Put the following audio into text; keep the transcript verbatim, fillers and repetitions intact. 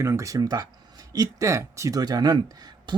것입니다. 이때 지도자는.